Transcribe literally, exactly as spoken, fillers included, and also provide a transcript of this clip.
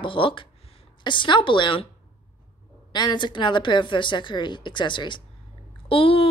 Hook, a snow balloon, and it's another pair of accessories. Ooh.